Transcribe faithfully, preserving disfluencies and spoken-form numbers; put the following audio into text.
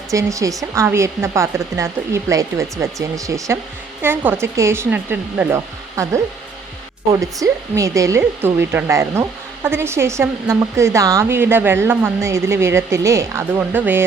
വെച്ചതിന് ശേഷം ആവിയേറ്റുന്ന പാത്രത്തിനകത്ത് ഈ പ്ലേറ്റ് വെച്ച് വെച്ചതിന് ശേഷം ഞാൻ കുറച്ച് കേഷ്നട്ട് ഉണ്ടല്ലോ, അത് പൊടിച്ച് മീതയിൽ തൂവിയിട്ടുണ്ടായിരുന്നു. അതിനുശേഷം നമുക്ക് ഇത് ആവിയുടെ വെള്ളം വന്ന് ഇതിൽ വീഴത്തില്ലേ, അതുകൊണ്ട് വേ.